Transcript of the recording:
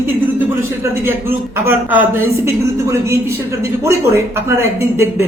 বিরুদ্ধে বলে শেল্টার দিবে এক গ্রুপ, আবার এনসিপির বিরুদ্ধে বলে বিএনপি শেল্টার দিবে, করে করে আপনারা একদিন দেখবেন।